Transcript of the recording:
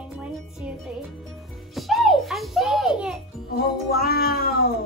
1, 2, 3. Shave! I'm shaving it. Oh, wow.